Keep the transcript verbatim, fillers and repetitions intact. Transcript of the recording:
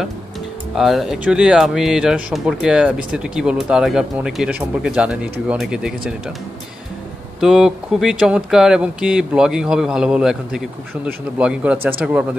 আর actually আমি এটা সম্পর্কে বিস্তারিত কী বলবো, তার আগে আপনি অনেকে এটা সম্পর্কে জানেন, ইউটিউবে অনেকে দেখেছেন এটা। তো খুবই চমৎকার এবং কি ব্লগিং হবে ভালো ভালো, এখন থেকে খুব সুন্দর সুন্দর ব্লগিং করার চেষ্টা করবো আপনাদের।